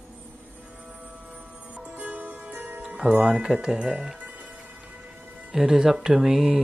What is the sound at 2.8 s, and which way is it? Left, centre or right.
Music, right.